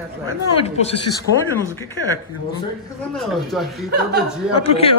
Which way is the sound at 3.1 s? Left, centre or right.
Centre.